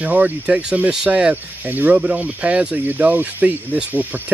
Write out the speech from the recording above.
Hard, you take some of this salve and you rub it on the pads of your dog's feet, and this will protect.